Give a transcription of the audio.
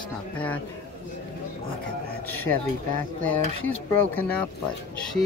Not bad. Look at that Chevy back there. She's broken up, but she